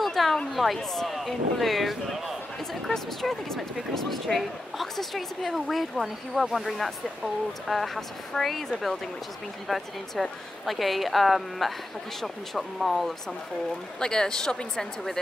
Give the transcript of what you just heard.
Down lights in blue. Is it a Christmas tree? I think it's meant to be a Christmas tree. Oxford Street's a bit of a weird one. If you were wondering, that's the old House of Fraser building, which has been converted into like a shop-in-shop mall of some form, like a shopping centre with